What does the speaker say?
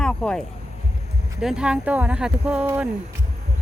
าวข่อย เดินทางต่อนะคะทุกคน